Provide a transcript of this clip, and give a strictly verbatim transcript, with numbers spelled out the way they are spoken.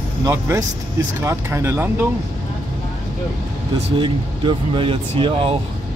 Nordwest ist gerade keine Landung. Deswegen dürfen wir jetzt hier auch.